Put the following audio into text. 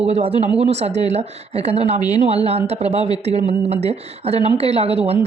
ಹೋಗೋದು ಅದು ನಮಗೂ ಸಾಧ್ಯ ಇಲ್ಲ. ಯಾಕಂದರೆ ನಾವು ಏನೂ ಅಲ್ಲ ಅಂತ ಪ್ರಭಾವ ವ್ಯಕ್ತಿಗಳ ಮಧ್ಯೆ. ಆದರೆ ನಮ್ಮ ಕೈಲಾಗೋದು ಒಂದು.